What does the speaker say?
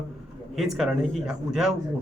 हेच कारण आहे की ह्या उद्या.